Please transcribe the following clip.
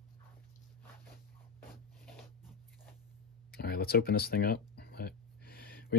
All right, let's open this thing up. We